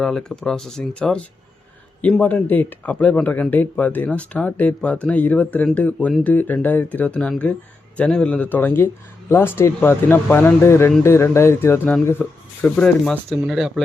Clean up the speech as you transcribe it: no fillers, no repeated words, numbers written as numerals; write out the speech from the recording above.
ஆளுக்கு processing charge. Important date, apply பண்ணுறக்கான date பார்த்தீங்கன்னா, start date பார்த்தீங்கன்னா 22/1/2024 ஜனவரிலேருந்து தொடங்கி லாஸ்ட் டேட் பார்த்தீங்கன்னா 12/2/2024 பிப்ரவரி மாதத்துக்கு முன்னாடி அப்ளை.